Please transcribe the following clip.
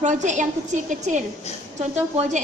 Projek yang kecil-kecil. Contoh projek.